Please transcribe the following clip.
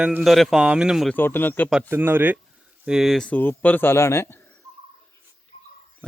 എന്താ പറയുക, ഫാമിനും റിസോർട്ടിനൊക്കെ പറ്റുന്ന ഒരു സൂപ്പർ സ്ഥലമാണ്.